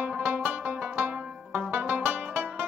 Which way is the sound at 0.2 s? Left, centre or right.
Right.